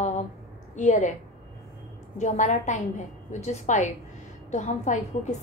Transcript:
year है, जो हमारा टाइम है, which is 5, तो हम 5 को किस